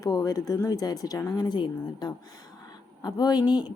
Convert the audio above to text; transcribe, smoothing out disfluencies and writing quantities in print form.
പോവരുതെന്ന് വിചാരിച്ചിട്ടാണ് അങ്ങനെ ചെയ്യുന്നത് കേട്ടോ. അപ്പോൾ ഇനി.